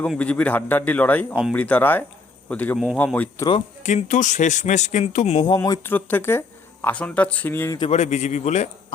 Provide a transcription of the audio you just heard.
এবং বিজেপির হাড্ডাহাড্ডি লড়াই, অমৃতা রায়, ওদিকে মহুয়া মৈত্র। কিন্তু শেষমেশ কিন্তু মহুয়া মৈত্রর থেকে আসনটা ছিনিয়ে নিতে পারে বিজেপি বলে।